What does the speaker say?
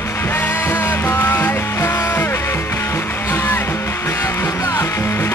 Am I dirty? I feel corrupt.